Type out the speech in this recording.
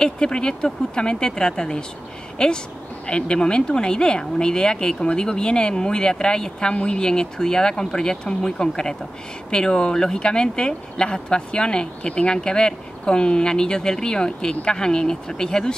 Este proyecto justamente trata de eso. Es de momento una idea que, como digo, viene muy de atrás y está muy bien estudiada con proyectos muy concretos. Pero, lógicamente, las actuaciones que tengan que ver con anillos del río que encajan en estrategia.